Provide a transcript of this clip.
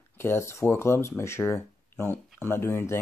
Okay, that's the four clubs. Make sure I'm not doing anything.